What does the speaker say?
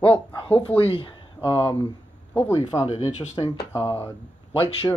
Well, hopefully you found it interesting. Like, share,